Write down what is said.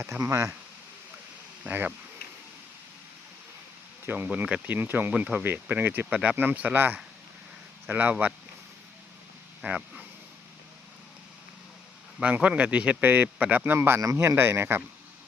ทำมานะครับ ช่วงบุญกฐินช่วงบุญพระเวทเป็นก็จะประดับน้ำศาลา ศาลาวัด นะครับ บางคนก็จะเฮ็ดไปประดับน้ำบ้านน้ำเฮียนได้นะครับ